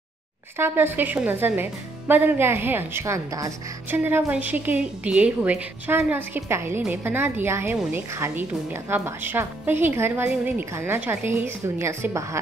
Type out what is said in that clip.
Star plus के show नजर में बदल गया है अंश का अंदाज। चंद्रवंशी के दिए हुए चांद राज के प्याले ने बना दिया है उन्हें खाली दुनिया का बादशाह। वहीं घर वाले उन्हें निकालना चाहते हैं इस दुनिया से बाहर।